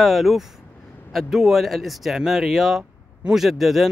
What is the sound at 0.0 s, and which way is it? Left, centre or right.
Speech, centre.